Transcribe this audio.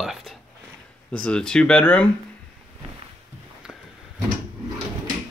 Left. This is a 2-bedroom.